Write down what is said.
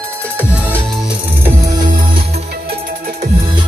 (no speech)